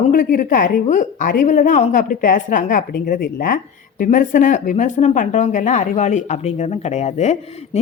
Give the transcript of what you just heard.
அவங்களுக்கு இருக்க அறிவில் தான் அவங்க அப்படி பேசுகிறாங்க அப்படிங்கிறது இல்லை. விமர்சனம் பண்ணுறவங்க எல்லாம் அறிவாளி அப்படிங்கிறதும் கிடையாது.